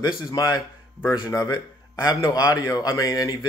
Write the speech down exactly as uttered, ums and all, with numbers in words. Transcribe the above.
This is my version of it. I have no audio, I mean any